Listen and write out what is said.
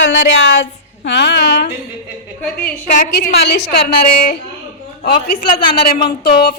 घालणार आहे आज. हा, काकीच मालिश करणार आहे. ऑफिसला जाणार आहे मग तो.